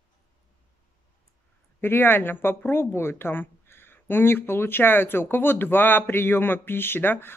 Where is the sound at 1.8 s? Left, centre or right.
Left.